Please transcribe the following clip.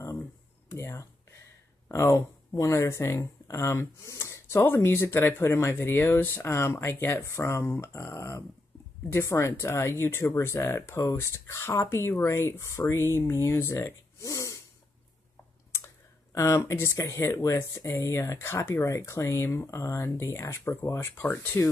Yeah. Oh, one other thing. So all the music that I put in my videos, I get from different YouTubers that post copyright-free music. I just got hit with a copyright claim on the Ashbrook Wash Part 2